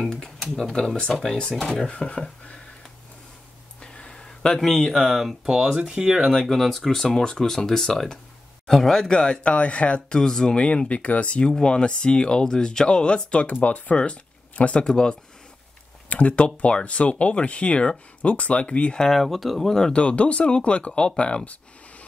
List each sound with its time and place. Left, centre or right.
0.0 s speech: centre
3.8 s a sound: centre
4.6 s speech: centre
5.5 s speech: centre
6.3 s speech: centre
16.1 s speech: left
19.0 s speech: centre; by 21.4 s left